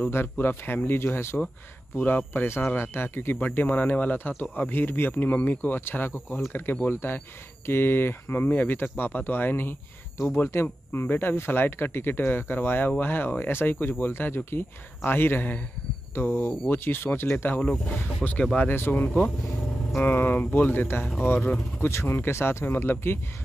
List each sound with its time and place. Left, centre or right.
0.0 s speech: left
3.3 s speech: left
17.6 s speech: centre; by 23.1 s left